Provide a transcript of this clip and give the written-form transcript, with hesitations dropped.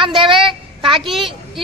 देवे ताकि।